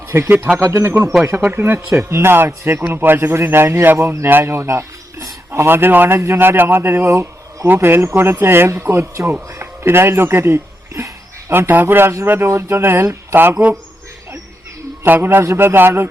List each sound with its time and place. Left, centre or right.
0.3 s speech: right
0.6 s speech: right
9.5 s a sound: right
11.7 s speech: right
15.0 s speech: right